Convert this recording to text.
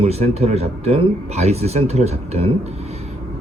센터를 잡든 바이스 센터를 잡든.